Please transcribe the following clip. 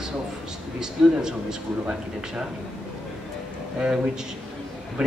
Of the students of the School of Architecture, which